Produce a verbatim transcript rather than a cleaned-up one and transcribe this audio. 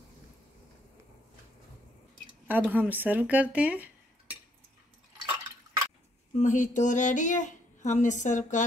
अब हम सर्व करते हैं। मोहितो रेडी है, हमने सर्व कर।